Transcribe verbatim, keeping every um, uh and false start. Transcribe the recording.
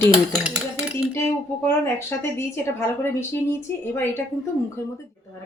নিতে হবে। এটাতে তিনটে উপকরণ একসাথে দিয়েছি, এটা ভালো করে মিশিয়ে নিয়েছি। এবার এটা কিন্তু মুখের মধ্যে দিতে হবে।